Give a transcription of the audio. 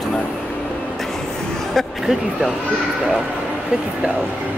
Tonight. Cookies though, cookies though, cookies though.